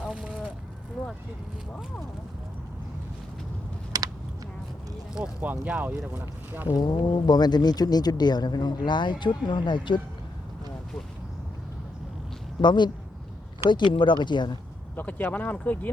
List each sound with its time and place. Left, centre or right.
0.0 s a sound: centre
3.9 s a sound: right
5.1 s speech: centre
6.7 s speech: left
12.6 s speech: left
14.9 s speech: left